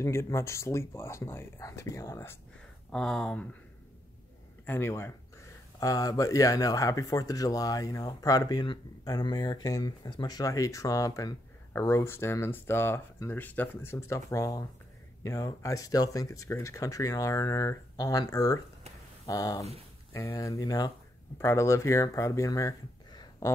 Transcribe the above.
Didn't get much sleep last night, to be honest. Anyway, but yeah, no, happy 4th of July, you know, proud to be an American. As much as I hate Trump and I roast him and stuff, and there's definitely some stuff wrong, you know, I still think it's the greatest country on earth. And, you know, I'm proud to live here. I'm proud to be an American.